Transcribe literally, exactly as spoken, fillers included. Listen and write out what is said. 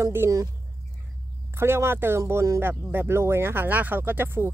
มดิน เขาเรียกว่าเติมบนแบบแบบโรยนะคะรากเขาก็จะฟู